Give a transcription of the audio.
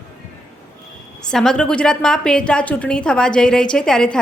સમગ્ર ગુજરાતમાં પેટા ચૂંટણી થવા જઈ રહી છે ત્યારે.